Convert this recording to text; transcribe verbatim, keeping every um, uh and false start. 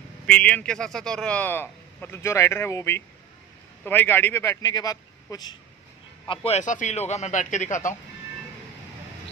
Pillion के साथ साथ और आ, मतलब जो राइडर है वो भी। तो भाई गाड़ी पे बैठने के बाद कुछ आपको ऐसा फील होगा, मैं बैठ के दिखाता हूँ।